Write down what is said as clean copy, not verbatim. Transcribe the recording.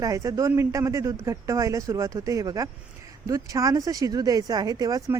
राहायचं. 2 मिनिटांमध्ये दूध घट्ट व्हायला सुरुवात होते. हे बघा, दूध छान असं शिजू द्यायचं आहे, तेव्हाच.